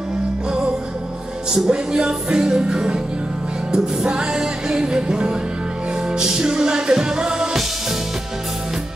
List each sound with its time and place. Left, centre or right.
1.5 s music: centre